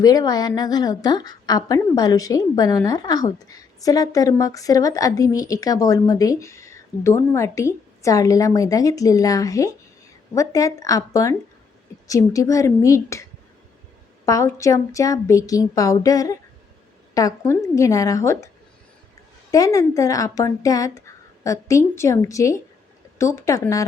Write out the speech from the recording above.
वेळ वाया न घालवता आपण बालुशाही बनवणार आहोत. चला तर मग सर्वात आधी मी एका बाउलमध्ये 2 वाटी चाळलेला मैदा घेतलेला आहे व त्यात आपण चिमटीभर मीठ, पाव चमचा बेकिंग पावडर टाकून घेणार आहोत. त्यानंतर आपण त्यात 3 चमचे तूप टाकणार.